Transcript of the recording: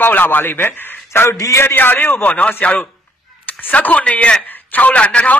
ပေါက်လာပါလိမ့်မယ်။ဆရာတို့ဒီရတရားလေးကိုပေါ့နော်ဆရာတို့18ရက်6လ